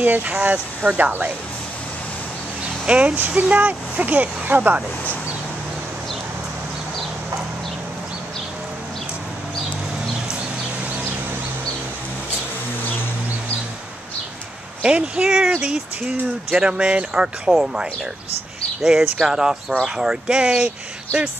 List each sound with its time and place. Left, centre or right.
0.0 s speech: right
2.9 s speech: right
14.8 s speech: right